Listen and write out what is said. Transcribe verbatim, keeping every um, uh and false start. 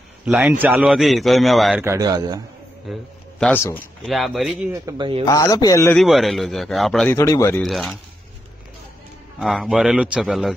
Line ચાલુ હતી તો મેં વાયર કાઢ્યો આજે. તા શું? એટલે આ બરી ગયું છે કે ભાઈ? આ તો પહેલેથી ભરેલું છે, આપણાથી થોડી ભર્યું છે. હા, ભરેલું જ છે પહેલેથી.